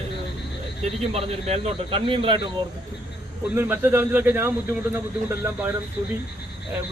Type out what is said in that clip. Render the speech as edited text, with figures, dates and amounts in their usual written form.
ശരിക്കും പറഞ്ഞൊരു മേൽനോട്ടം കൺവീനറായിട്ട് പ്രവർത്തിച്ചു. ഒന്നും മറ്റു ചലഞ്ചിലൊക്കെ ഞാൻ ബുദ്ധിമുട്ടുന്ന ബുദ്ധിമുട്ടെല്ലാം പകരം സുധി.